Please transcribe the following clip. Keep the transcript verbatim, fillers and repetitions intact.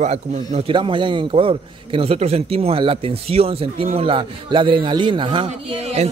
Como nos tiramos allá en Ecuador, que nosotros sentimos la tensión, sentimos la, la adrenalina, ajá.